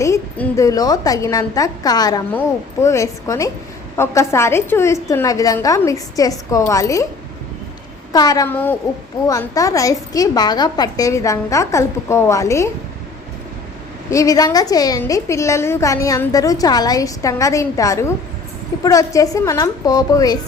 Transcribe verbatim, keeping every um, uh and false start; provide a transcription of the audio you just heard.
ఇందులో తగినంత కారము, ఉప్పు వేసుకొని ఒక్కసారి చూపిస్తున్న విధంగా మిక్స్ చేసుకోవాలి. కారము, ఉప్పు అంతా రైస్కి బాగా పట్టే విధంగా కలుపుకోవాలి. ఈ విధంగా చేయండి, పిల్లలు కానీ అందరూ చాలా ఇష్టంగా తింటారు. ఇప్పుడు వచ్చేసి మనం పోపు వేసి.